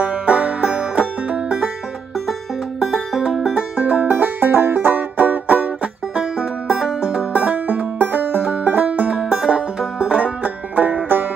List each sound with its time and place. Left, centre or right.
0.0 s banjo: right
2.8 s music: centre
3.7 s music: right
4.1 s music: right
6.7 s music: centre
7.0 s music: right
9.2 s music: centre; by 11.2 s right